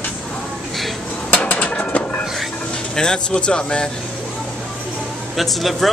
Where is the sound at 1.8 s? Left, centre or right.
Left.